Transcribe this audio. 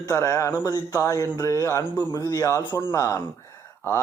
தர அனுமதித்தாய் என்று அன்பு மிகுதியால் சொன்னான்.